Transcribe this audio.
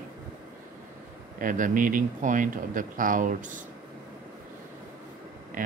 At the meeting point of the clouds.